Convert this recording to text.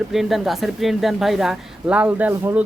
Print দেন, গাছের print দেন ভাইরা, লাল দেন, হলুদ।